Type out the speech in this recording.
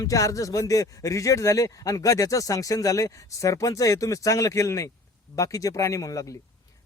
आमचे अर्ज बंद रिजेक्ट झाले आणि गध्याचं सँक्शन झाले. सरपंच, हे तुम्ही चांगलं केलं नाही. बाकीचे प्राणी म्हणू लागले.